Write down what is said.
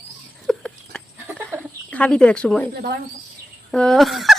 খাবি তো এক সময়। বাবার মতো। ও।